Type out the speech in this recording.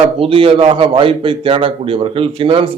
புதியதாக வாய்ப்பை தேடக்கூடியவர்கள், ஃபினான்ஸ்.